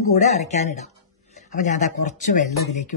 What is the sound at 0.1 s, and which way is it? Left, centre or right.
Speech, centre.